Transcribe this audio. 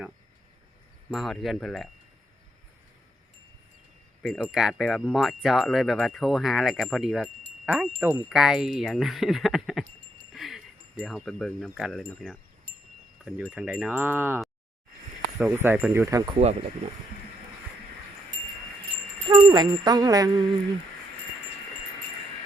มาฮอดเฮือนเพิ่นแล้ว เป็นโอกาสไปแบบเหมาะเจาะเลย แบบว่าโทรหาแล้วก็พอดีว่า อ้าย ต้มไก่อีหยังนะ เดี๋ยวเราไปเบิ่งนำกันเลยเนาะพี่น้อง เพิ่นอยู่ทางใดเนาะ สงสัยเพิ่นอยู่ทางครัวพุ่นแหละพี่น้อง ต้องแหลงต้องแหลง